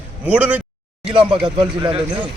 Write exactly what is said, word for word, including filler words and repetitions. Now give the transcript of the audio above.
మూడు నుంచి జోగులాంబ గద్వాల జిల్లాలోని.